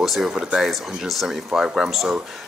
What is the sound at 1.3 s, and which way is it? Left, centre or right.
Speech, centre.